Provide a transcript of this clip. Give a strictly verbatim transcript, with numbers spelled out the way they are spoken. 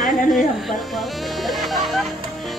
Ano yung hambal ko?